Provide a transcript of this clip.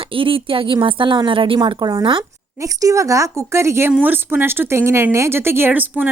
ಈ ರೀತಿಯಾಗಿ ಮಸಾಲವನ್ನು ರೆಡಿ ಮಾಡ್ಕೊಳ್ಳೋಣ. ನೆಕ್ಸ್ಟ್ ಇವಾಗ ಕುಕ್ಕರಿಗೆ 3 ಸ್ಪೂನಷ್ಟು ತೆಂಗಿನೆಣ್ಣೆ ಜೊತೆಗೆ 2 ಸ್ಪೂನ್.